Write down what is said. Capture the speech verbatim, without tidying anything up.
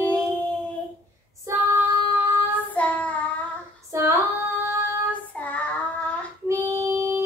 ಸಾ ಸಾ ಸಾ ಸಾ. ನೀ.